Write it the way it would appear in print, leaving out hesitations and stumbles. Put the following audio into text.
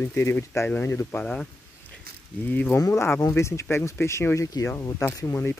Interior de Tailândia, do Pará. E vamos lá, vamos ver se a gente pega uns peixinhos hoje aqui, ó. Vou estar filmando aí.